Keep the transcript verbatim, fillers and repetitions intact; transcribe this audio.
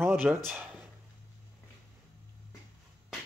Project.